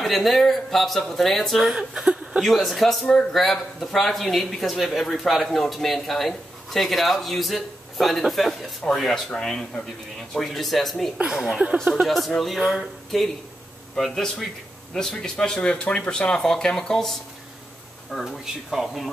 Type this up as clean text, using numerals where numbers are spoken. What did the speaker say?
It in there, pops up with an answer. You as a customer, grab the product you need because we have every product known to mankind. Take it out, use it, find it effective. Or you ask Ryan and he'll give you the answer. Or you just ask me. Or one of us. Or Justin or Lee or Katie. But this week especially, we have 20% off all chemicals. Or we should call